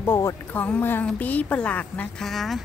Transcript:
โบสถ์ของเมืองบีบลักนะคะ